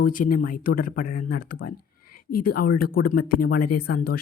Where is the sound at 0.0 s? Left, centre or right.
Left.